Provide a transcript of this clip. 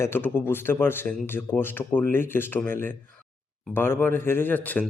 এতটুকু বুঝতে পারছেন যে কষ্ট করলেই কেষ্ট মেলে। বারবার হেরে যাচ্ছেন।